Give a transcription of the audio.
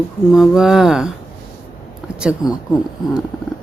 ঘুমাবা? আচ্ছা ঘুমা ঘুম।